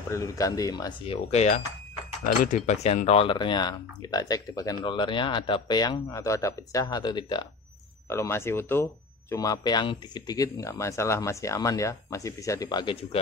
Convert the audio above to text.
Perlu diganti, masih oke ya. Lalu di bagian rollernya, kita cek di bagian rollernya ada peyang atau ada pecah atau tidak. Kalau masih utuh, cuma peyang dikit-dikit nggak masalah, masih aman ya, masih bisa dipakai juga.